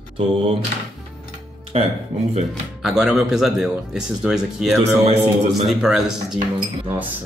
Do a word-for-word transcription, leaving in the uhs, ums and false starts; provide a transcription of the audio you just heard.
Tô. É, vamos ver. Agora é o meu pesadelo. Esses dois aqui é o Os dois são mais cinzas, né? meu Sleep Paralysis Demon. Nossa.